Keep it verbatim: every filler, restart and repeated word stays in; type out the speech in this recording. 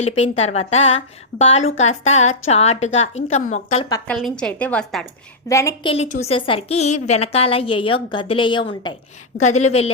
వెళ్ళిపోయిన తర్వాత బాలు కాస్త చాటుగా ఇంకా మొక్కల పక్కల నుంచి అయితే వస్తాడు. వెనక్కి వెళ్ళి చూసేసరికి వెనకాల ఏయో గదులేయో ఉంటాయి. గదులు వెళ్ళే.